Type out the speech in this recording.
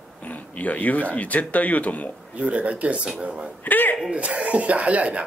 うん、いや、言う、絶対言うと思う。幽霊がいてんすよ、目の前に。え。いや、早いな。